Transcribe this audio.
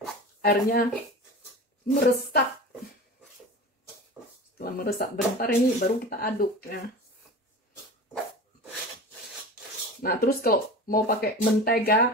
airnya meresap. Setelah meresap bentar ini baru kita aduk ya. Nah, terus kalau mau pakai mentega,